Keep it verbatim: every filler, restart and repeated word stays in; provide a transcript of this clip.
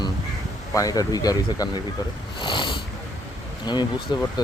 পানিটা ঢুইকা রয়েছে কানের ভিতরে। আমি বুঝতে পারতেছি।